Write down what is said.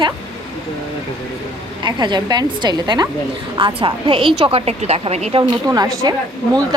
1000 band স্টাইলে, তাই না? আচ্ছা ভাই, এই চকারটা একটু দেখাবেন, এটাও নতুন আসছে।